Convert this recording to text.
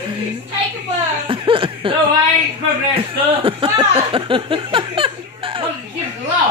Take a puff. No, I ain't smoking that stuff. Why? What's against the law?